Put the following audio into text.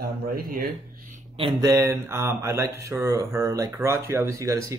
Right here. And then I'd like to show her like Karachi. Obviously, you got to see.